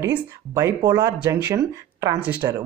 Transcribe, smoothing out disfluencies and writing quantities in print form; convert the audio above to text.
That is bipolar junction transistor.